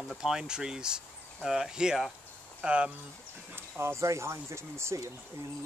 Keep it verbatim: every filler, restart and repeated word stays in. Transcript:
The pine trees uh, here um, are very high in vitamin C and in.